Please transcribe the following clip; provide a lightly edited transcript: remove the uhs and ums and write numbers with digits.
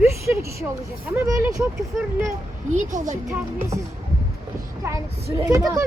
Bir sürü kişi olacak ama böyle çok küfürlü, Yiğit olabilir. Terbiyesiz yani Süleyman. Kötü.